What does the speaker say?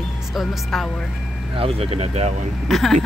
It's almost hour. I was looking at that one.